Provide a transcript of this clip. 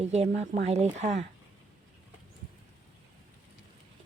อะแยะมากมายเลยค่ะ